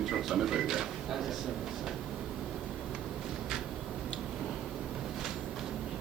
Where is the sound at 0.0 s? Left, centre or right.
Centre.